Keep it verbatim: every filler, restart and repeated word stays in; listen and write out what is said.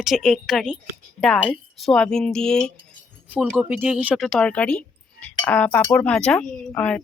হচ্ছে এগ কারি, ডাল, সোয়াবিন দিয়ে ফুলকপি দিয়ে কিছু একটা তরকারি, পাঁপড় ভাজা আর।